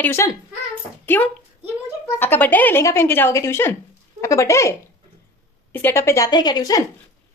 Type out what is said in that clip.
Tuition? क्यों? ये मुझे आपका बर्थडे है, लहंगा पहन के जाओगे ट्यूशन? आपका बर्थडे है? इस गेटअप पे जाते हैं क्या ट्यूशन?